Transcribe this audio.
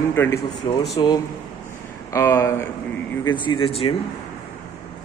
24th floor, so you can see the gym.